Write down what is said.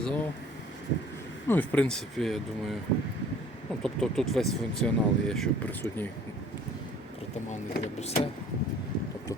Ну і в принципі, я думаю, ну, тобто тут весь функціонал є, що присутній, притаманний для Bose. Тобто.